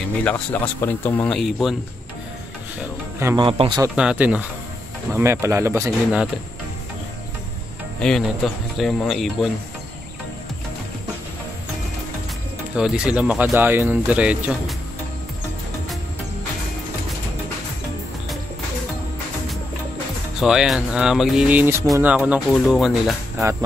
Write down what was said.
May lakas-lakas pa rin tong mga ibon. Ayan, mga pang-south natin, oh. Mamaya palalabasin din natin. Ayun, ito yung mga ibon. So di sila makadayo ng diretso. So ayan, maglilinis muna ako ng kulungan nila at